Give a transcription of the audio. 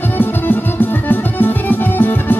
(no speech)